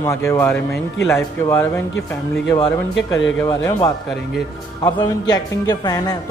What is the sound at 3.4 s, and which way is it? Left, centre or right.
A man's voice, centre.